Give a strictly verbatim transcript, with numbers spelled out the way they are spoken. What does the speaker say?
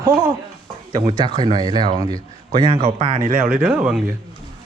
โอ้จะหูจักค่อยหน่อยแล้ววังดีก็ย่างเขาป่านี่แล้วเลยเด้อวังดี